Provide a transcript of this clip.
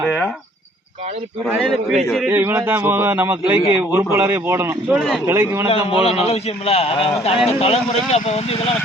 இவனைத்தான் நம்ம கிளைக்கு பொறுப்பாளரே போடணும். கிளைக்கு இவனைத்தான் போடணும். நல்ல விஷயம் இல்ல. தலைமுறைக்கு அப்ப வந்து இதெல்லாம்.